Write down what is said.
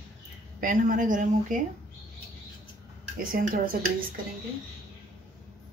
Pan हमारा गर्म हो गया है, इसे हम थोड़ा सा ग्रीस करेंगे।